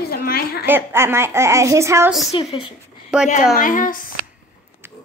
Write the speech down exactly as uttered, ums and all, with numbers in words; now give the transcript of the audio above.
At my house. At, at my at his house. It's too efficient. yeah, But um, at my house.